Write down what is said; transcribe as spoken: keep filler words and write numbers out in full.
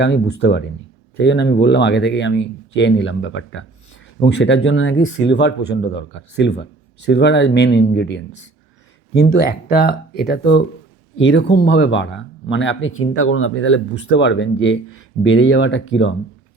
আমি বুঝতে পারিনি, সেই জন্য আমি বললাম আগে থেকেই আমি চেয়ে নিলাম ব্যাপারটা। এবং সেটার জন্য নাকি সিলভার প্রচণ্ড দরকার, সিলভার সিলভার আর মেন ইনগ্রিডিয়েন্টস। কিন্তু একটা এটা তো এরকমভাবে বাড়া, মানে আপনি চিন্তা করুন, আপনি তাহলে বুঝতে পারবেন যে বেড়ে যাওয়াটা কীরম।